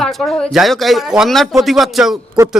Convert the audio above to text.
যাই হোক, এই অন্যায় প্রতিবাদ করতে।